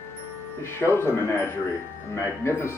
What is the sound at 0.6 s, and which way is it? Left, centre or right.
Speech, left.